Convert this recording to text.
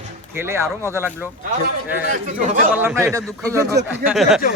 খেলে আরো মজা লাগলো। কিছু হতে পারলাম না, এটা দুঃখজনক।